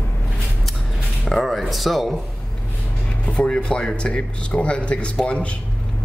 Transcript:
Alright, so before you apply your tape, just go ahead and take a sponge.